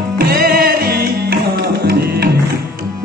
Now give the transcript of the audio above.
तेरी।